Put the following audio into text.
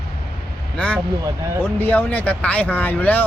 นะ ตำรวจนะ คนเดียวเนี่ยจะตายหาอยู่แล้ว